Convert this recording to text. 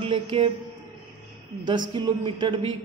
लेके 10 किलोमीटर भी।